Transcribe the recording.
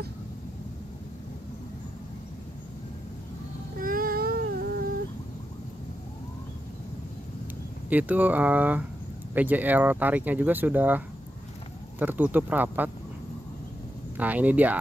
Itu PJL tariknya juga sudah tertutup rapat. Nah, ini dia.